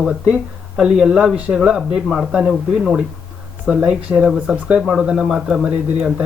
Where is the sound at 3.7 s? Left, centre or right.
Centre.